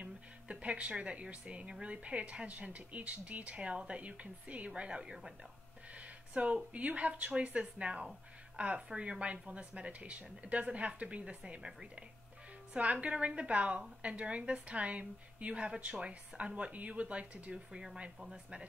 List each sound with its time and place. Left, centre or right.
0.0 s a woman's voice: right
5.9 s a woman's voice: right
17.6 s speech: centre
18.3 s a woman's voice: right